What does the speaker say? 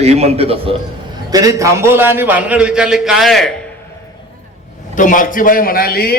ही म्हणते तसं. त्यांनी थांबवलं आणि भानगड विचारली, काय? तो मागची बाई म्हणाली.